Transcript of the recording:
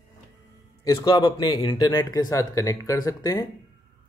इसको आप अपने इंटरनेट के साथ कनेक्ट कर सकते हैं।